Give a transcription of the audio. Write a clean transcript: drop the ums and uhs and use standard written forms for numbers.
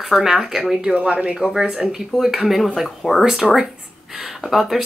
For MAC, and we'd do a lot of makeovers, and people would come in with like horror stories about their